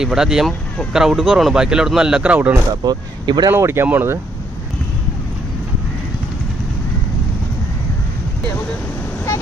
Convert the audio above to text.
ഇവിടെ അധികം ക്രൗഡ് കുറവാണ്, ബാക്കി എല്ലായിടത്തും നല്ല ക്രൗഡാണ് കേട്ടോ. അപ്പോൾ ഇവിടെയാണ് ഓടിക്കാൻ പോണത്.